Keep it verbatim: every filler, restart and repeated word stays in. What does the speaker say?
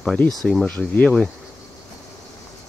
Кипарисы и можжевелы.